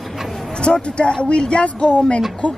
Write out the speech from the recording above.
So we'll just go home and cook.